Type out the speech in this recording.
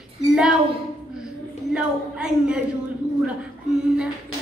لو أن جذور النخل.